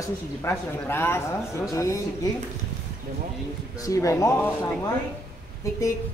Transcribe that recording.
Si Jipras yang Jipras, terus si King, si Bemo sama Tik Tik.